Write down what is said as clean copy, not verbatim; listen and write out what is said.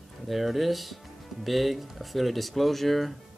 There it is. Big affiliate disclosure.